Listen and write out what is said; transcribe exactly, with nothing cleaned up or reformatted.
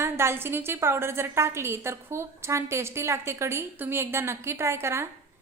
दालचिनीची powder जर टाकली तर खूप छान टेस्टी लागते कढी. तुम्ही एकदा नक्की ट्राय करा.